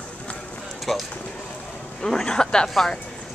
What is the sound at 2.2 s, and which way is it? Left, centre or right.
Speech, centre.